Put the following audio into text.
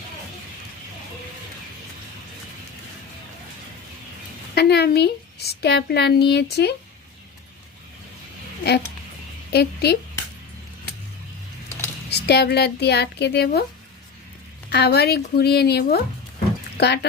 এখানে আমি স্ট্যাপলার নিয়েছি, একটি স্ট্যাপলার দিয়ে আটকে দেব, আবারই ঘুরিয়ে নেব। কাটা।